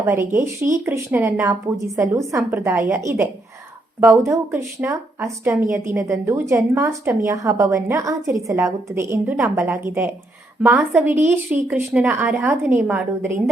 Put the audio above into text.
ವರೆಗೆ ಶ್ರೀಕೃಷ್ಣನನ್ನ ಪೂಜಿಸಲು ಸಂಪ್ರದಾಯ ಇದೆ. ಬೌದ್ಧವು ಕೃಷ್ಣ ಅಷ್ಟಮಿಯ ದಿನದಂದು ಜನ್ಮಾಷ್ಟಮಿಯ ಹಬ್ಬವನ್ನು ಆಚರಿಸಲಾಗುತ್ತದೆ ಎಂದು ನಂಬಲಾಗಿದೆ. ಮಾಸವಿಡೀ ಶ್ರೀಕೃಷ್ಣನ ಆರಾಧನೆ ಮಾಡುವುದರಿಂದ.